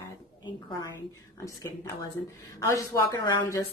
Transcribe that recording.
And crying. I'm just kidding. I wasn't. I was just walking around just